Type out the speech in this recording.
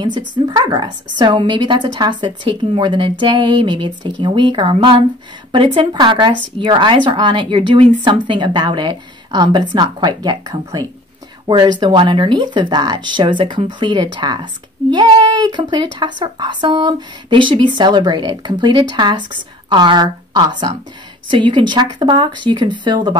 It's in progress. So maybe that's a task that's taking more than a day, maybe it's taking a week or a month, but it's in progress. Your eyes are on it, you're doing something about it, but it's not quite yet complete. Whereas the one underneath of that shows a completed task. Yay! Completed tasks are awesome. They should be celebrated. Completed tasks are awesome. So you can check the box, you can fill the